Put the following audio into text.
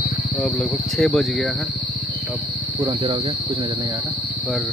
अब लगभग 6 बज गया है, अब पूरा अंधेरा हो गया, कुछ नज़र नहीं आ रहा। पर।